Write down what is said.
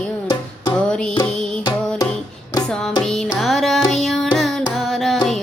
Hari Hari, Swami Narayan Narayan.